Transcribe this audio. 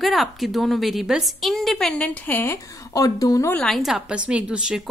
अगर आपके दोनों वेरिएबल्स इंडिपेंडेंट हैं और दोनों लाइंस आपस में एक दूसरे को।